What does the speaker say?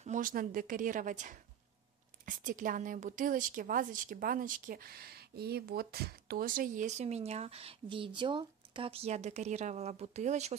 Можно декорировать стеклянные бутылочки, вазочки, баночки. И вот тоже есть у меня видео, как я декорировала бутылочку.